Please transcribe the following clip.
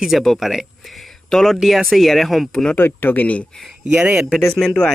যাব পাৰে। তলত দিয়া আছে ইয়াৰে সম্পূৰ্ণ তথ্যখিনি। ইয়াৰে এডভাৰটাইজমেণ্টটো।